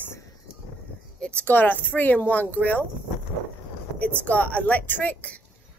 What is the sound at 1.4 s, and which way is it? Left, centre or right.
Speech, left.